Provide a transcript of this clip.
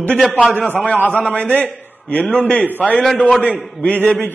బుద్ధి చెప్పాల్సిన సమయం ఆసన్నమైంది. ఎల్లుండి సైలెంట్ ఓటింగ్ బీజేపీకి.